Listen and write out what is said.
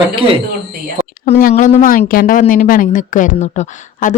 അപ്പം ഞങ്ങളൊന്നും വാങ്ങിക്കാണ്ട് വന്നതിന് പിണങ്ങി നിൽക്കുമായിരുന്നു കേട്ടോ. അത്.